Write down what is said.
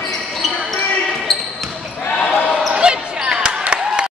Good job.